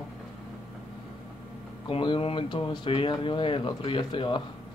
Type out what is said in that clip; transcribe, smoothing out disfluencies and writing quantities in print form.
Como de un momento estoy arriba del otro y ya estoy abajo.